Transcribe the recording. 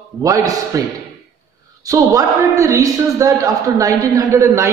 widespread. So what were the reasons that after 1909